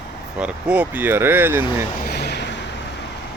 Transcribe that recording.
Фаркоп є, релінги.